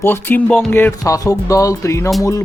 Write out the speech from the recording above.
পশ্চিমবঙ্গের শাসক দল তৃণমূল।